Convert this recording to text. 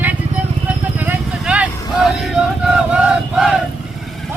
या जिथे रुग्णांचं करायचं काय?